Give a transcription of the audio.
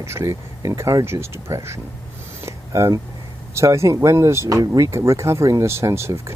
Actually encourages depression. So I think when there's recovering the sense of